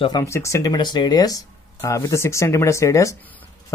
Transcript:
So from 6 centimeters radius, with the 6 centimeters radius.